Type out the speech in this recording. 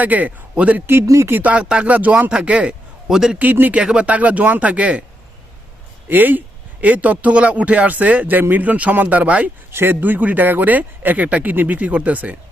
থাকে, ওদের কিডনি কি তাগড়া জোয়ান থাকে? ওদের কিডনি কি একেবারে তাগড়া জোয়ান থাকে? এই তথ্যগুলা উঠে আসছে যে মিল্টন সমাদ্দার ভাই সে 2 কোটি টাকা করে এক একটা কিডনি বিক্রি করতেছে।